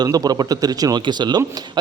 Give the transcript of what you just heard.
புறப்பட்டு திருச்சி நோக்கி செல்லும்.